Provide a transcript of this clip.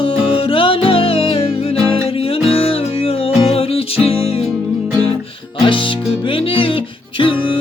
Alevler yanıyor içimde. Aşkı beni kül.